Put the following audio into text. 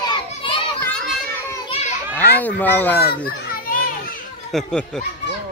Ay, молодец.